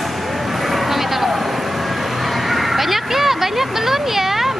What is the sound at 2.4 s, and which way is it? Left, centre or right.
Speech, centre.